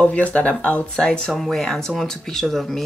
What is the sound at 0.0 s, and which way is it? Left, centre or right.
Speech, left.